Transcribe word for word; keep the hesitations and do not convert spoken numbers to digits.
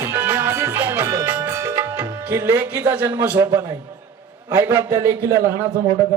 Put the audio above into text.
मी आधीच काय म्हणलं की लेकीचा जन्म सोपा नाही. आईबाप त्या लेकीला लहानाचं मोठं.